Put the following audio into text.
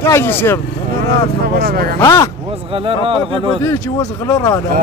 حاجي صاحب، ها؟ اوس غله راغله. چې اوس غله راغله.